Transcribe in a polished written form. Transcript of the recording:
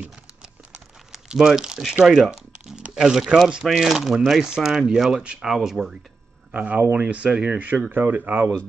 But straight up, as a Cubs fan, when they signed Yellich, I was worried. I won't even sit here and sugarcoat it. I was